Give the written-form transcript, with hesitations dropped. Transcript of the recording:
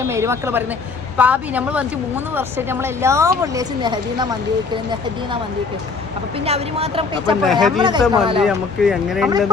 മരുമക്കൾ പറയുന്നത്, പാപി നമ്മൾ വന്നിട്ട് 3 വർഷം നമ്മളെല്ലാ വെള്ളിയാഴ്ച നെഹദീന്ന മന്തി കഴിക്കല്, നെഹദീന്ന മന്തി കഴിക്കല്. അപ്പൊ പിന്നെ അവര് മാത്രം അപ്പൊ നെഹദീത്തെ മന്തി നമുക്ക് എങ്ങനെയുണ്ടെന്ന്.